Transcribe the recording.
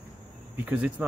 Because it's not.